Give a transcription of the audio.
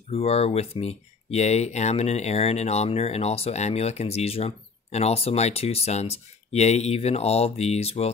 who are with me, yea, Ammon and Aaron and Omner, and also Amulek and Zeezrom, and also my two sons, yea, even all these will